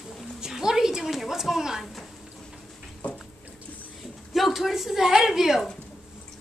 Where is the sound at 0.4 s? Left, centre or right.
Centre.